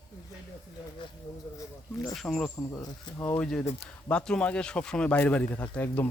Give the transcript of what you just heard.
সংরক্ষণ করে রাখছে। হ্যাঁ, ওই যে বাথরুম আগে সবসময় বাইরে বাড়িতে থাকতো একদম।